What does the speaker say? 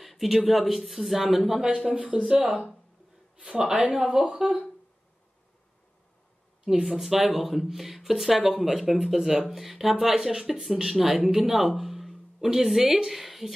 Video, glaube ich, zusammen. Wann war ich beim Friseur? Vor einer Woche? Nee, vor 2 Wochen. Vor 2 Wochen war ich beim Friseur. Da war ich ja Spitzen schneiden, genau. Und ihr seht, ich